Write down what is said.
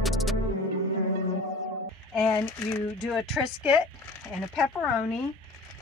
And you do a Triscuit and a pepperoni.